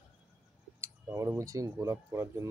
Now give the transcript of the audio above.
আবারও বলছি, গোলাপ করার জন্য।